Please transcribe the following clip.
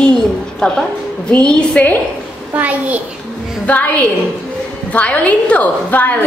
তারপর ভি সে violin. Violin তো violin.